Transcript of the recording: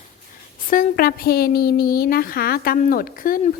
ซึ่งประเพณีนี้นะคะกำหนดขึ้น